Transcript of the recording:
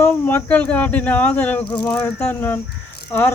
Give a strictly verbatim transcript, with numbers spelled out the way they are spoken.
மக்கள் காட்டின ஆதரவுக்குமாகத்தான் நான்.